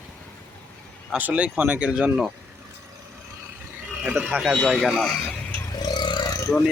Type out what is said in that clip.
আসলেই ক্ষণিকের জন্য, এটা থাকার জায়গা নয়।